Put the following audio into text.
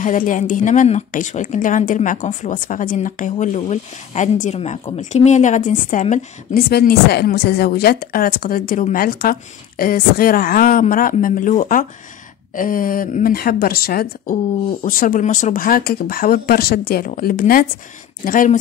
هذا اللي عندي هنا ما نقيش، ولكن اللي غندير معكم في الوصفة غادي نقية هو الأول عاد نديرو معكم. الكمية اللي غادي نستعمل بالنسبة للنساء المتزوجات راه تقدروا ديروا معلقه صغيرة عامرة مملوءة من حب رشاد وتشربوا المشروب هكاك بحب رشاد ديالو. البنات غير.